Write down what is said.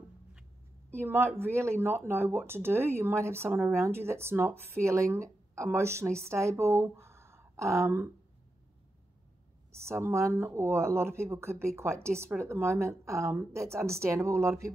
You might really not know what to do. You might have someone around you that's not feeling emotionally stable. Someone or a lot of people could be quite desperate at the moment. That's understandable. A lot of people